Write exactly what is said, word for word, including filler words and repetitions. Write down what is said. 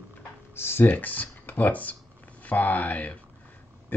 Six plus five.